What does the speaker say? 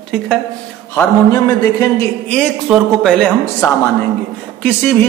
ठीक है, हारमोनियम में देखेंगे एक स्वर को पहले हम सा मानेंगे, किसी भी।